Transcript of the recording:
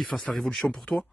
Il fasse la révolution pour toi.